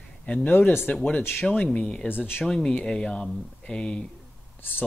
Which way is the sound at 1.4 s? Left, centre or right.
Centre.